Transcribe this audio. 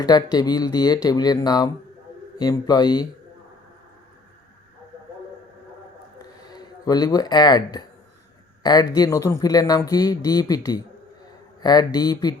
Alter table দিয়ে টেবিলের নাম এমপ্লয়ি। এবার লিখবো অ্যাড, অ্যাড দিয়ে নতুন ফিল্ডের নাম কি? DEPT, add DEPT।